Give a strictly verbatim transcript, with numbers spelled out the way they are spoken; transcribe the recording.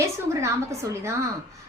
இயேசுங்கிற நாமத்தை சொல்லி தான்.